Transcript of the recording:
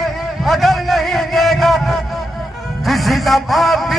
अगर नहीं देगा किसी का बाप भी।